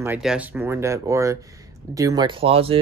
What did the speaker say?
My desk more in depth or do my closet.